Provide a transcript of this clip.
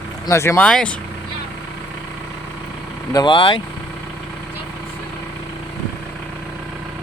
Нажимаєш? Давай.